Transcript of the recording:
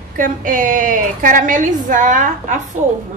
caramelizar a forma.